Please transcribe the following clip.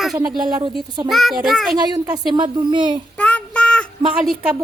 Siya naglalaro dito sa may terrace. Eh ngayon kasi madumi. Maalikabok.